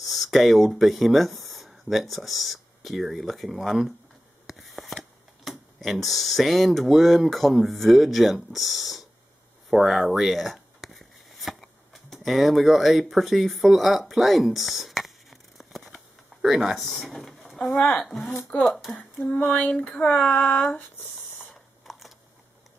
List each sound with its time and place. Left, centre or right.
0.0 s speech: centre
9.7 s a sound: centre
17.7 s speech: centre
18.0 s speech: centre
19.5 s speech: centre
21.8 s a sound: centre